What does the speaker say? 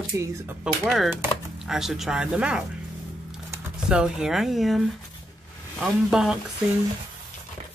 Piece for work, I should try them out. So here I am unboxing.